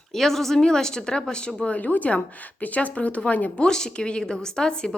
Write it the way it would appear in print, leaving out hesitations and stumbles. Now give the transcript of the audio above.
Я зрозуміла, що треба, щоб людям під час приготування борщиків і їх дегустації.